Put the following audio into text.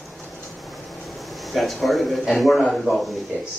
That's part of it. And we're not involved in the case.